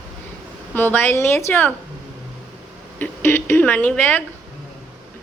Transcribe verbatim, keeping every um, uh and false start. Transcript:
Mobile নিয়েছো? Money bag?